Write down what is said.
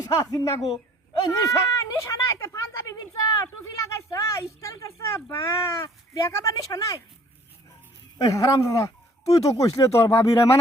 নিশা আছিন না গো, এই নিশা। নিশা নাই তো, পাঞ্জাবি পিনছ, টুপি লাগাইছ, স্টাইল করছ, বা বিয়া করবার নিশা নাই। এই হারাম দাদা, তুই তো কইসলে তোর ভাবিরে।